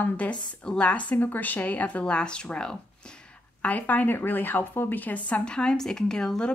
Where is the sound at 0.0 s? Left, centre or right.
Left.